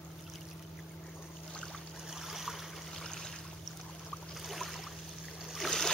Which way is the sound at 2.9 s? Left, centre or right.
Centre.